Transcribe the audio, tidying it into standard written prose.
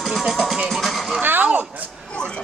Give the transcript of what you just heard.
มีเซตสองเพลงนี่นะ เอ้า